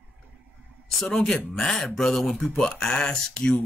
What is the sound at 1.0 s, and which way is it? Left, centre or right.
Speech, centre.